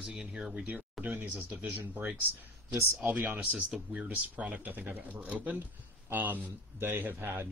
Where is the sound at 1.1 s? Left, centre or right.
Right.